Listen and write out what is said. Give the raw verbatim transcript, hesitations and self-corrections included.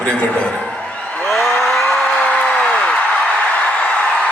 പ്രിയപ്പെട്ടവരെ.